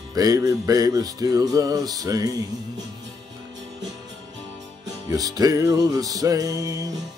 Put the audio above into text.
Baby, baby, still the same. You're still the same.